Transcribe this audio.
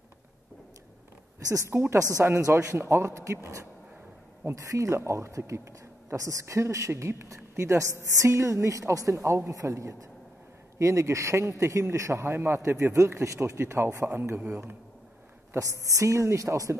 Es ist gut, dass es einen solchen Ort gibt und viele Orte gibt, dass es Kirche gibt, die das Ziel nicht aus den Augen verliert, jene geschenkte himmlische Heimat, der wir wirklich durch die Taufe angehören. Das Ziel nicht aus den